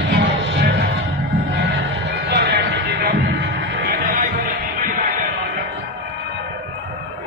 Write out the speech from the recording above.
ก็แรงจริงๆครับ แม้จะไล่ก็อย่างนี้ไม่ได้แน่นอนครับ